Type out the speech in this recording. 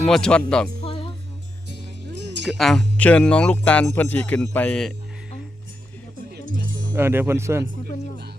บ่ช็อตดอก พอแล้ว คืออ่ะเชิญน้องลูกตาลเพิ่นสิขึ้นไป เดี๋ยวเพิ่นขึ้น เออเดี๋ยวเพิ่นเซิน ให้เพิ่นลอง